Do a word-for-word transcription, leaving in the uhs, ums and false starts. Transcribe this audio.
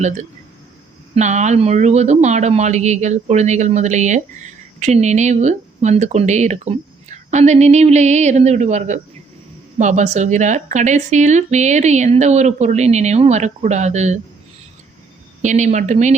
உள்ளது. நாள் முழுவதும் மாட மாளிகைகள், குழந்தைகள் முதலியவற்றின் நினைவு வந்து கொண்டே இருக்கும். அந்த நினைவிலேயே இருந்து விடுவார்கள். பாபா சொல்கிறார், கடைசியில் வேறு எந்த ஒரு பொருளின் நினைவும் வரக்கூடாது. என்னை மட்டுமே.